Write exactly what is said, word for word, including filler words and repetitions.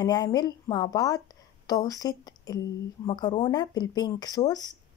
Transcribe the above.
هنعمل مع بعض طاسة المكرونة بال pink sauce.